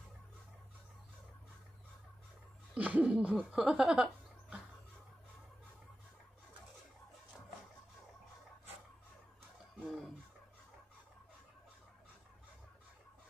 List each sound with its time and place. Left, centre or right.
2.7 s speech: right
3.5 s speech: centre
9.8 s fowl: centre